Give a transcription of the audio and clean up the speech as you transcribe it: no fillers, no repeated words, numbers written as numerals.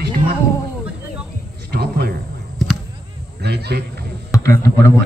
Stopper right back আক্রান্ত করাবো।